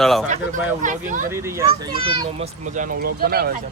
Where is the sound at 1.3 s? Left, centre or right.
Centre; by 3.6 s right.